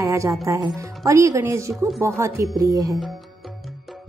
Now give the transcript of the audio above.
जाता है और ये गणेश जी को बहुत ही प्रिय है।